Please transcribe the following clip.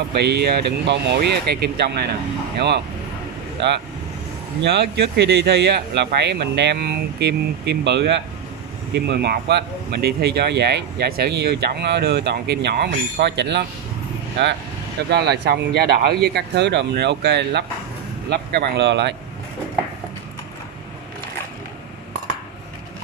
Bị đựng bao mũi cây kim trong này nè, hiểu không? Đó, nhớ trước khi đi thi á là phải mình đem kim bự á, kim 11 á, mình đi thi cho dễ. Giả sử như vô trọng nó đưa toàn kim nhỏ mình khó chỉnh lắm. Đó, lúc đó là xong giá đỡ với các thứ rồi mình ok lắp cái bằng lừa lại.